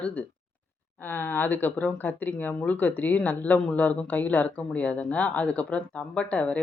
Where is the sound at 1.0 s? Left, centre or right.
Left.